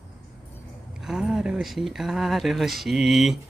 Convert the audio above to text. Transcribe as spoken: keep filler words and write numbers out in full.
Arushi Arushi.